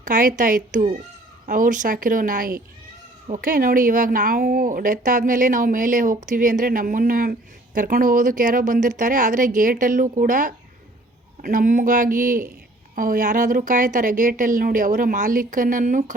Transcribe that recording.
ಕಾಯ್ತಾ ಇತ್ತು ಅವ್ರು ಸಾಕಿರೋ ನಾಯಿ. ಓಕೆ, ನೋಡಿ, ಇವಾಗ ನಾವು ಡೆತ್ ಆದಮೇಲೆ ನಾವು ಮೇಲೆ ಹೋಗ್ತೀವಿ ಅಂದರೆ ನಮ್ಮನ್ನು ಕರ್ಕೊಂಡು ಹೋಗೋದಕ್ಕೆ ಯಾರೋ ಬಂದಿರ್ತಾರೆ. ಆದರೆ ಗೇಟಲ್ಲೂ ಕೂಡ ನಮಗಾಗಿ ಯಾರಾದರೂ ಕಾಯ್ತಾರೆ ಗೇಟಲ್ಲಿ. ನೋಡಿ, ಅವರ ಮಾಲೀಕನನ್ನು.